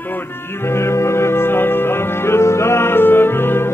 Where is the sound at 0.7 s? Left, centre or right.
Left.